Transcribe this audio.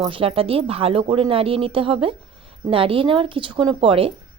মশলাটা দিয়ে ভালো করে নাড়িয়ে নিতে হবে। নাড়িয়ে নেওয়ার কিছুক্ষণ পরে।